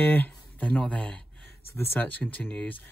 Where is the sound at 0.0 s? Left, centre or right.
Left.